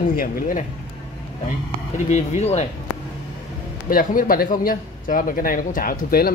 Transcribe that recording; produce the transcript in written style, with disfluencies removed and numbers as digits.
Nguy hiểm cái lưỡi này. Đấy. Thế thì ví dụ này, bây giờ không biết bật hay không nhá, trường hợp là cái này nó cũng chả thực tế là.